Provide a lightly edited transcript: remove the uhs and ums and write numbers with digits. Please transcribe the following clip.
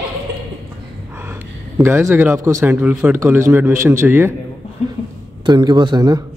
Guys अगर आपको Saint Wilfred college में एडमिशन चाहिए तो इनके पास है ना।